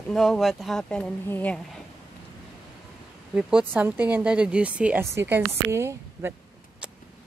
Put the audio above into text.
Know what happened in here. We put something in there. Did you see? As you can see, but.